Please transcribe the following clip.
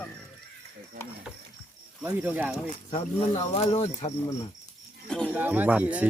มาพี่ตรงอย่างมาพี่ สันมันเอาไว้รถสันมันน่ะ อยู่บ้านศรี